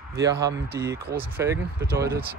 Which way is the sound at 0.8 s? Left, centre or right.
Centre.